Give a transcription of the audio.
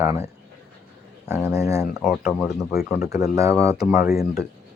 ആണ്. അങ്ങനെ ഞാൻ ഓട്ടം ഇവിടുന്ന് പോയിക്കൊണ്ടിരിക്കൽ. എല്ലാ ഭാഗത്തും മഴയുണ്ട്.